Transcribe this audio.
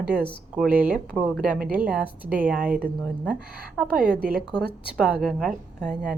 സ്കൂളിലെ പ്രോഗ്രാമിന്റെ last day ആയിരുന്നു ഇന്ന്. അപ്പോൾ അയോധ്യയിലെ കുറച്ച് ഭാഗങ്ങൾ ഞാൻ.